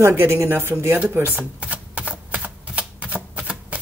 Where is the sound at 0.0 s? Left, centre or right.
Right.